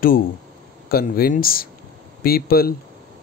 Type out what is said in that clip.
To convince people.